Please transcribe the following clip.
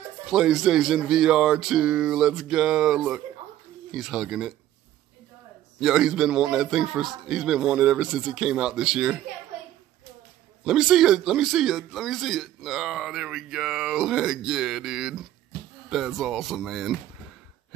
PlayStation VR 2. Let's go. Look, he's hugging it. It does. Yo, he's been wanting that thing he's been wanting it ever since it came out this year. Let me see it. Let me see it. Let me see it. Oh, there we go. Heck yeah, dude. That's awesome, man.